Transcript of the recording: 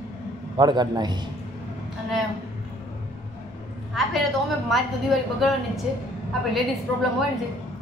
વાળ કાઢ નાખી. અને આ ફેરે તો અમે મારી તો દિવાળી બગડવાની જ છે. આપણે લેડીઝ પ્રોબ્લેમ હોય ને જે.